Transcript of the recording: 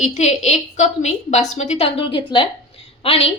इथे 1 कप मी बासमती तांदूळ घेतलाय आणि